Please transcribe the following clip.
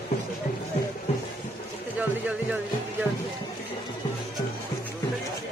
କେତେ ଜଲ୍ଦି ଜଲ୍ଦି ଜଲ୍ଦି ଜଲ୍ଦି ଯାଉଛି।